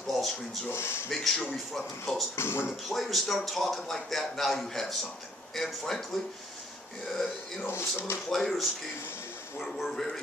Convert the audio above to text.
Ball screens early. Make sure we front the post. When the players start talking like that, now you have something. And frankly, some of the players were very